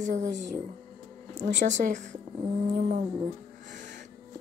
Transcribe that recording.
Заразил. Но сейчас я их не могу.